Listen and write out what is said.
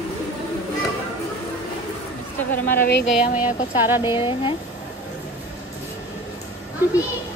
Mister Parmar अभी गया मैया को चारा दे रहे हैं।